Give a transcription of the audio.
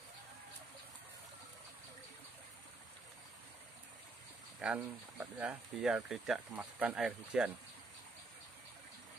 Kan sahabat ya, biar tidak kemasukan air hujan.